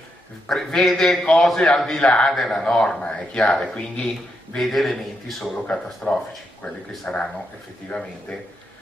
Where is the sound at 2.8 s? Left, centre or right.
Centre.